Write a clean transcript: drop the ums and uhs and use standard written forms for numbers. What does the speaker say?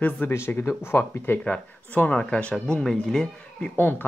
Hızlı bir şekilde ufak bir tekrar. Sonra arkadaşlar bununla ilgili bir 10 tane